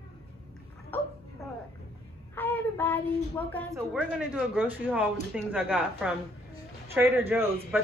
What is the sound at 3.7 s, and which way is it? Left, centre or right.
Speech, centre.